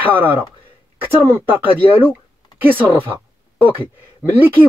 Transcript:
حرارة أكثر من الطاقة ديالو كيصرفها. OK، ملي.